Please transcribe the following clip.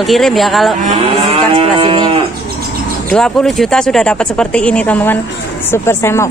Kirim ya kalau disisihkan sebelah sini. 20 juta sudah dapat seperti ini teman-teman. Super semok.